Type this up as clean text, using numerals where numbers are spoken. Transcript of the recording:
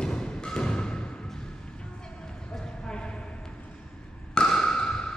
はい。